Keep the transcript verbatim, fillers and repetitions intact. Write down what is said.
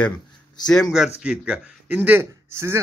Всем, говорит, скидка. Indi sizin.